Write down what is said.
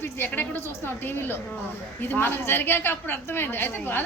ఎక్కడెక్కడ చూస్తున్నాం టీవీలో. ఇది మనకు జరిగాక అప్పుడు అర్థమైంది. అయితే బాధ.